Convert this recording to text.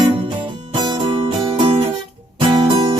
(no speech)